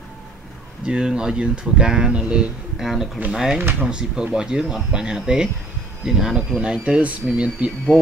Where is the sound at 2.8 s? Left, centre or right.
Centre.